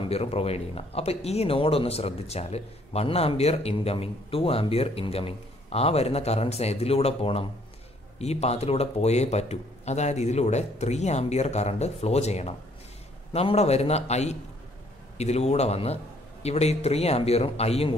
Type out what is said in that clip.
ആംബിയറും provide ചെയ്യണം. അപ്പോൾ ഈ നോഡൊന്ന് ശ്രദ്ധിച്ചാൽ 1 ampere incoming, 2 ampere incoming. ആ വരുന്ന കറണ്ട്സ് എതിലൂടെ പോകണം? ഈ പാത്തിലൂടെ പോയേ പറ്റൂ. അതായത് ഇതിലൂടെ 3 ampere current flow ചെയ്യണം. നമ്മുടെ വരുന്ന ഐ ഇതിലൂടെ വന്ന് ഇവിടെ ഈ 3 ആംബിയറും ഐയും.